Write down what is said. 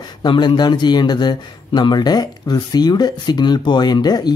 നമ്മൾ എന്താണ് ചെയ്യേണ്ടത്? നമ്മളുടെ received signal point ഈ